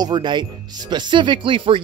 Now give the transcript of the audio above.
Overnight specifically for